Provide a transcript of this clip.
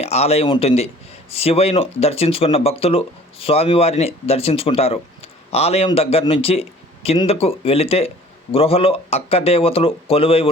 ఆలయం ఉంటుంది. శివయ్యను దర్శించుకున్న భక్తులు స్వామివారిని దర్శించుకుంటారు. ఆలయం దగ్గర నుంచి కిందకు వెళితే గృహలో అక్క దేవతలు కొలువై.